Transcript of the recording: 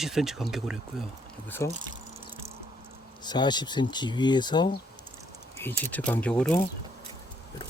20cm 간격으로 했고요. 여기서 40cm 위에서 H자 간격으로.